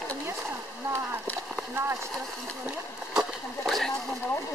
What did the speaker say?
Место на 14 километр, там где-то на дорогу.